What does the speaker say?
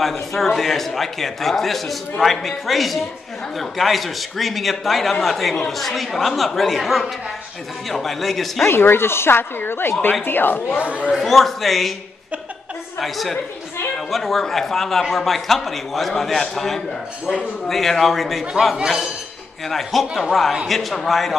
By the third day, I said, I can't take this. It's driving me crazy. The guys are screaming at night. I'm not able to sleep, and I'm not really hurt. I said, you know, my leg is healing. Right, you were just shot through your leg. Big deal. The fourth day, I said, I wonder where, I found out where my company was by that time. They had already made progress, and I hooked a ride, hitched a ride.